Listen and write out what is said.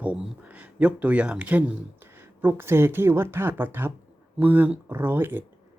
ผมยกตัวอย่างเช่น ปลุกเสกที่วัดธาตุประทับเมืองร้อยเอ็ด